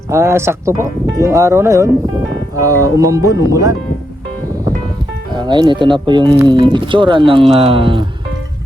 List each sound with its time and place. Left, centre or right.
0.1 s speech: centre
5.4 s speech: centre